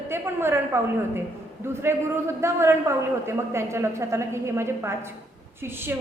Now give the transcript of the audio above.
ते पण मरण पावले होते. दुसरे गुरुसुद्धा मरण पावले होते. मग त्यांच्या लक्षात आलं की हे माझे पाच शिष्य.